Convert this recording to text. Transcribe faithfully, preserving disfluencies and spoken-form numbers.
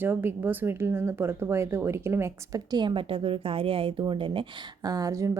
Big boss വീട്ടിൽ നിന്ന് പുറത്തു പോയത് ഒരിക്കലും എക്സ്പെക്റ്റ് ചെയ്യാൻ പറ്റാത്തൊരു കാര്യമായതുകൊണ്ട് തന്നെ അർജുൻ.